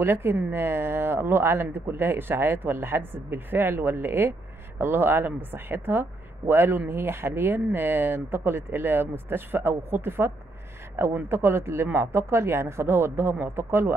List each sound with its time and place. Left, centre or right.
0.0 s speech: right